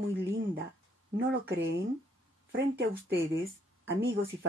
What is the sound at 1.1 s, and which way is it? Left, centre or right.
Speech, right.